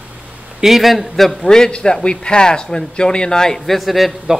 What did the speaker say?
Even the bridge that we passed when Joni and I visited the